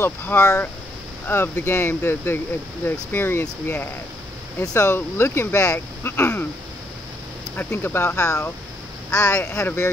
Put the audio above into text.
A part of the game, the experience we had. And so looking back, I think about how I had a very